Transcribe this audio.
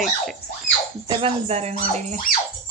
ಮತ್ತೆ ಬಂದಿದ್ದಾರೆ ನೋಡಿ ಇಲ್ಲಿ.